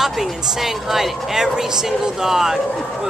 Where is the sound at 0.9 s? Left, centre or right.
Centre.